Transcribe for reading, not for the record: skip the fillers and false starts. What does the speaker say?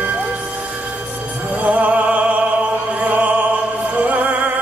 Down yonder.